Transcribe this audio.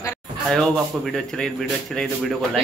I hope आपको video अच्छी लगी। वीडियो अच्छी लगी तो वीडियो को लाइक।